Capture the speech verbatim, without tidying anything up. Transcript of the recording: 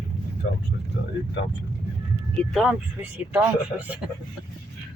І там щось, да, і там щось. І там щось, і там щось.